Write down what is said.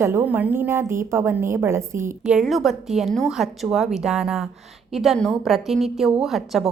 ಮಣ್ಣಿನ ದೀಪವನ್ನೇ ಬಳಸಿ. ಎಳ್ಳು ಬತ್ತಿಯನ್ನು ಹಚ್ಚುವ ವಿಧಾನ. ಇದನ್ನು ಪ್ರತಿನಿತ್ಯವೂ ಹಚ್ಚಬಹುದು.